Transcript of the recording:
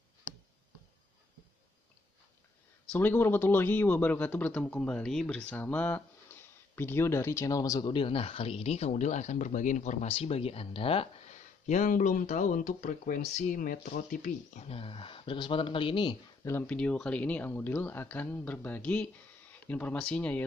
Assalamualaikum warahmatullahi wabarakatuh. Bertemu kembali bersama video dari channel Maksud Udil. Nah, kali ini Kang Udil akan berbagi informasi bagi Anda yang belum tahu untuk frekuensi Metro TV. Nah, pada kesempatan kali ini, dalam video kali ini Kang Udil akan berbagi informasinya, yaitu